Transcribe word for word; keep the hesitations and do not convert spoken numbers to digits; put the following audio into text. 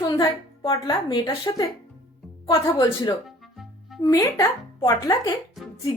সন্ধ্যায় পটলা মেয়েটার সাথে কথা বলছিল। মেয়েটা পটলাকে।